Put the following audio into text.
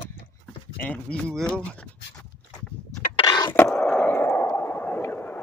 And we will.